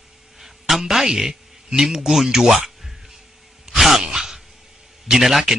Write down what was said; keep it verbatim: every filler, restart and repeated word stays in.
ambaye ni mgonjwa Hang, jina lake.